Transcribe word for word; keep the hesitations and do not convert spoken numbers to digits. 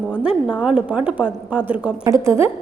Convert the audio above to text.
வந்து நாலு பாட்டு பா பார்த்துருக்கோம். அடுத்தது.